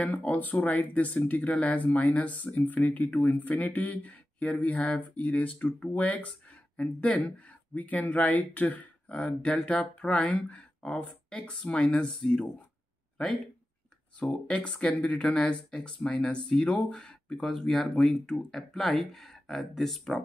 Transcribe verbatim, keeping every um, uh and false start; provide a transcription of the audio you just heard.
Can also write this integral as minus infinity to infinity. Here we have e raised to two x, and then we can write uh, delta prime of x minus zero, right? So x can be written as x minus zero because we are going to apply uh, this property.